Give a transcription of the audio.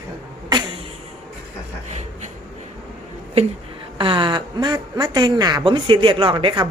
เป็นมาแต่งหน้าบ่มีสิทธิ์เรียกร้องเด้ค่ะ